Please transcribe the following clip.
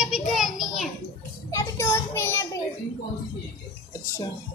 अभी घर नहीं है, अभी दूध पीना भी। अच्छा।